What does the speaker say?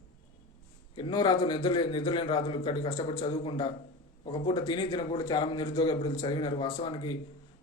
ఎన్నో రాత్రులు నిద్రలేని రాత్రులు కష్టపడి చదువుకుంటా ఒక పూట తిని తినకుండా చాలామంది నిరుద్యోగ అభ్యర్థులు చదివినారు. వాస్తవానికి.